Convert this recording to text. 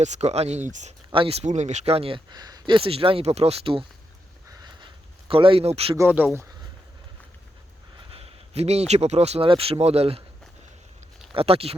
Dziecko, ani nic, ani wspólne mieszkanie. Jesteś dla niej po prostu kolejną przygodą. Wymieni cię po prostu na lepszy model. A takich